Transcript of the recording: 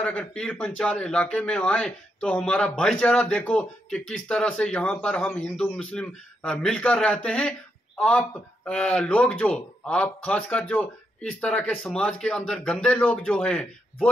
अगर पीर पंचाल इलाके में आए तो हमारा भाईचारा देखो कि किस तरह से यहाँ पर हम हिंदू मुस्लिम मिलकर रहते हैं। आप लोग जो, आप खासकर जो इस तरह के समाज के अंदर गंदे लोग जो हैं वो।